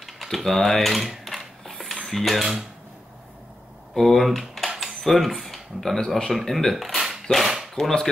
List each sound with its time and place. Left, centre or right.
0.0 s a sound: centre
2.0 s speech: centre
3.9 s speech: centre
4.6 s typing: centre
5.0 s speech: centre
7.7 s speech: centre